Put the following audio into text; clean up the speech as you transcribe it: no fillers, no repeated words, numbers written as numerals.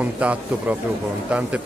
Contatto proprio con tante